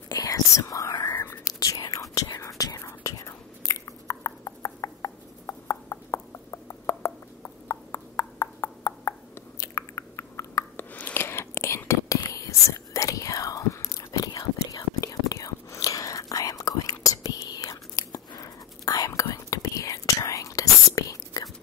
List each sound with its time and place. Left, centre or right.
0.1 s whispering: left
1.1 s whispering: left
1.5 s whispering: left
9.6 s chewing: left
10.8 s whispering: left